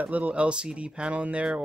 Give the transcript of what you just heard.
That little LCD panel in there.